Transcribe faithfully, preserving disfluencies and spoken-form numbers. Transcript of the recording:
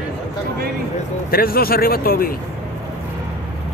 tres dos arriba Toby.